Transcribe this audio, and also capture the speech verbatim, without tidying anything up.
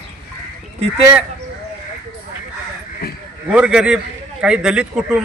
तिथे गोरगरीब काही दलित कुटुंब.